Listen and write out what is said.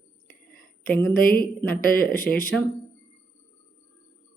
തെങ്ങും തൈ നട്ട ശേഷം.